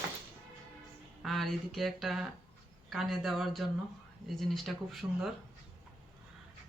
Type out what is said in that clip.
আর এদিকে একটা কানে দেওয়ার জন্য, এই জিনিসটা খুব সুন্দর।